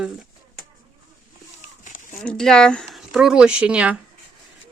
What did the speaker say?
Для пророщення.